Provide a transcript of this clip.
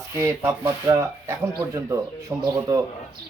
আজকে তাপমাত্রা এখন পর্যন্ত সম্ভবত